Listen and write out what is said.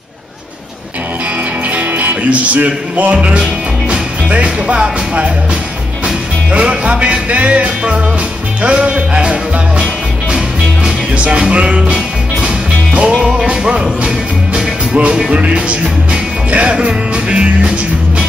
I used to sit and wonder, think about the past. Could have been different, could it have last? Yes, I'm through. Oh, brother, well, who needs you? Yeah, who needs you?